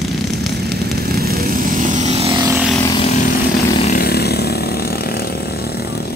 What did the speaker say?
(no speech)